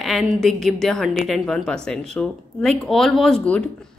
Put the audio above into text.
And they give their 101%. So like all was good.